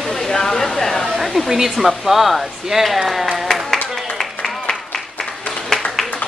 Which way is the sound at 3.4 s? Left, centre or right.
Centre.